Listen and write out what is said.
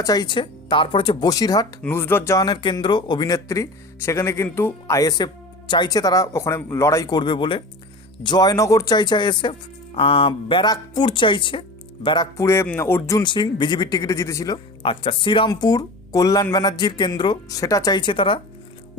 চাইছে। তারপর হচ্ছে বসিরহাট, নুসরত জাহানের কেন্দ্র, অভিনেত্রী, সেখানে কিন্তু আইএসএফ চাইছে, তারা ওখানে লড়াই করবে বলে। জয়নগর চাইছে আইএসএফ। ব্যারাকপুর চাইছে, ব্যারাকপুরে অর্জুন সিং বিজেপির টিকিটে জিতেছিল। আচ্ছা, শ্রীরামপুর কল্যাণ ব্যানার্জির কেন্দ্র, সেটা চাইছে তারা।